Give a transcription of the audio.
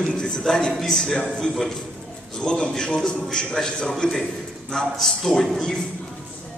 Ці дані після виборів. Згодом дійшло висновку, що краще це робити на 100 днів.